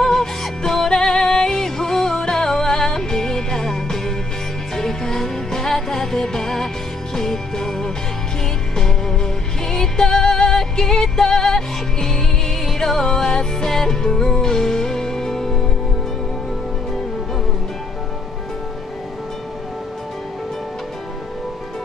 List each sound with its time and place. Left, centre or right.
0.0 s music: centre